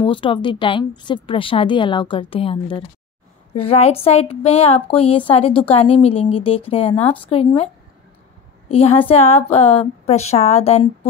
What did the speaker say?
Most of the time सिर्फ प्रसाद ही allow करते हैं अंदर। राइट साइड में आपको ये सारी दुकानें मिलेंगी, देख रहे हैं ना आप स्क्रीन में। यहाँ से आप प्रसाद एंड।